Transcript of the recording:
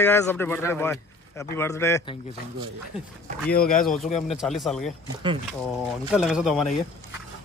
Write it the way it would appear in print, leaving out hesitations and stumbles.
Guys अपने birthday boy, happy birthday. Thank you, thank you भाई। ये हो गाइस हो चुके हैं अपने 40 साल के, तो अंकल है वैसे तो हमारे ये।